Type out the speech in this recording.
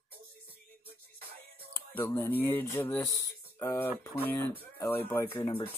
The lineage of this plant, LA Biker number